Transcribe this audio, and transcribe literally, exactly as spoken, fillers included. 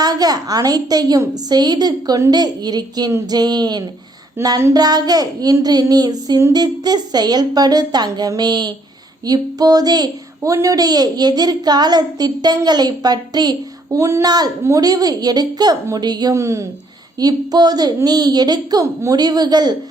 அனைத்தையும் செய்து கொண்டு இருக்கின்றேன். நன்றாக இன்று நீ சிந்தித்து செயல்படு தங்கமே. இப்போதே உன்னுடைய எதிர்கால திட்டங்களை பற்றி உன்னால் முடிவு எடுக்க முடியும். இப்போது நீ எடுக்கும் முடிவுகள்.